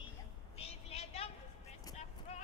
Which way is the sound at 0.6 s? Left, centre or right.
Left.